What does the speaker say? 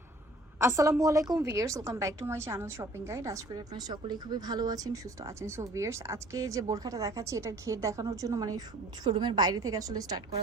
আসসালামু আলাইকুম viewers, welcome back to my channel Shopping Guide. আশা করি আপনারা সকলেই খুবই ভালো আছেন, সুস্থ আছেন। সো ভিউয়ার্স, আজকে যে বোরখাটা দেখাচ্ছি এটা ঘের দেখানোর জন্য মানে শোরুমের বাইরে থেকে আসলে স্টার্ট করা।